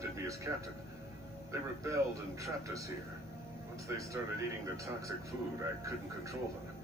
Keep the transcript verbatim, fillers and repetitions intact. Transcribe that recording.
Me as captain. They rebelled and trapped us here. Once they started eating the toxic food, I couldn't control them.